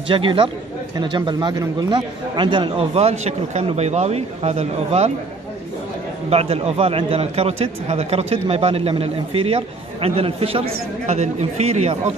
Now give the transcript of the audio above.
Jugular هنا جنب ال magnum قلنا. عندنا ال oval شكله كأنه بيضاوي، هذا ال oval. بعد ال oval عندنا ال carotid، هذا ال carotid ما يبان الا من ال inferior. عندنا ال fissures، هذا ال inferior.